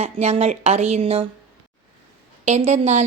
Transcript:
ഞങ്ങൾ അറിയുന്നു. എന്തെന്നാൽ